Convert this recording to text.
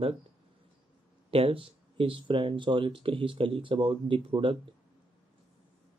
Tells his friends or his colleagues about the product.